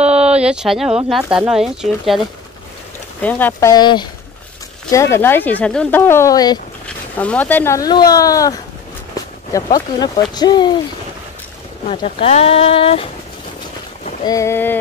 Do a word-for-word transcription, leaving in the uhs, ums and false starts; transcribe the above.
Giờ chả nhớ nó ta nói chịu cho đi cái cái bay chơi là nói chỉ sản tuân thôi mà mua tay nó luôn cho bó cứ nó có chứ mà cho cá.